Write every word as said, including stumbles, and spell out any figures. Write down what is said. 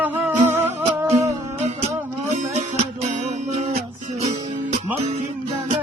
Daha, daha beter olasın. Mahkumdan.